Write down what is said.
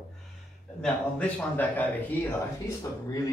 Now on this one back over here though, here's the really